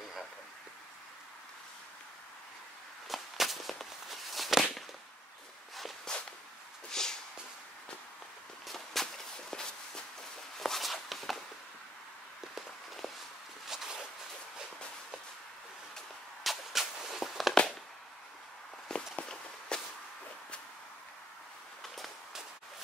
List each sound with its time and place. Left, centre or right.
3.1 s walk: centre
6.1 s a sound: centre
6.9 s snort: centre
8.6 s walk: centre
12.5 s walk: centre
13.7 s a sound: centre
16.4 s a sound: centre
18.9 s walk: centre
19.7 s whip: centre